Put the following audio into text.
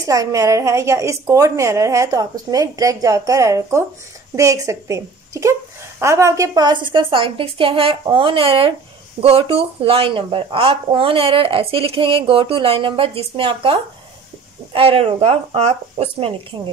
Line में error है या इस कोड में एरर है, तो आप उसमें डायरेक्ट जाकर एरर को देख सकते हैं। ठीक है, अब आपके पास इसका सिंटैक्स क्या है, on error go to line number। आप ऑन एरर ऐसे लिखेंगे, go to line number, जिसमें आपका एरर होगा आप उसमें लिखेंगे।